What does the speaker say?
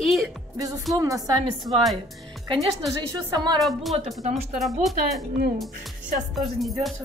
И, безусловно, сами сваи. Конечно же, еще сама работа, потому что работа, ну, сейчас тоже не дешево.